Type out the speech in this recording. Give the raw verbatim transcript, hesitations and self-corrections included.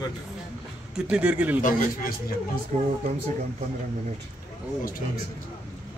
कितनी देर के लिए लगाएंगे? इसको कम से कम पंद्रह मिनट। ठीक है।